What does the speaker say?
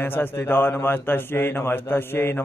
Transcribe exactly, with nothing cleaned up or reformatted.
संस्थिता नमस्तस्यै नमस्तस्यै।